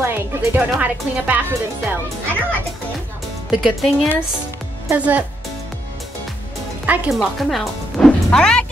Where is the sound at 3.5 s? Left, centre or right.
Centre.